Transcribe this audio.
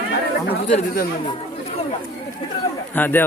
হ্যাঁ দেও।